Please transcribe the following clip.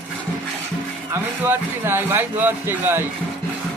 আমি দোয়াচ্ছি না, ভাই দোয়াচ্ছি ভাই।